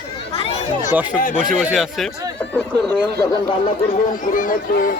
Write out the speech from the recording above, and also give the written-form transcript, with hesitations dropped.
দর্শক বসে বসে আছে। করবেন যখন রান্না করবেন, পুরীর মধ্যে।